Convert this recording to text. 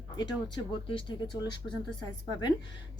এটা হচ্ছে 32 থেকে 40 পর্যন্ত সাইজ পাবেন।